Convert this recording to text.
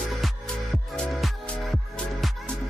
(no speech)